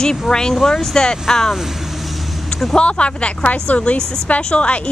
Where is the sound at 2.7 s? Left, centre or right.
Left.